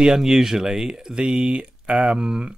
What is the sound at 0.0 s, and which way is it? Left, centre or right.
Speech, centre.